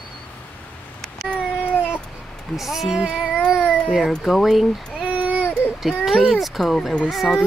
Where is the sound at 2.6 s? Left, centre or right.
Centre.